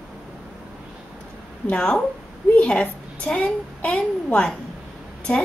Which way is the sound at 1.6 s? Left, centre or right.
Centre.